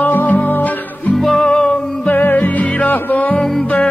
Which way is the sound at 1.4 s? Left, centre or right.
Left.